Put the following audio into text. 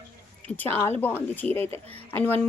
చాలా బాగుంది చీర అయితే. And one.